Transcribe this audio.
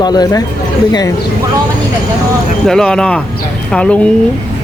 รอเลยไหมหรือไง รอมันนี่เดี๋ยวจะรอ เดี๋ยวรอเนาะเอาลุง